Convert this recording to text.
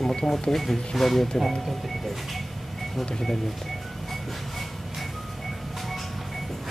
もともと左の手だ。もと左の手。